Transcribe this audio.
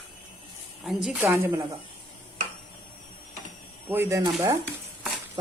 5 காஞ்ச மிளகாய். இப்போ இதை நம்ம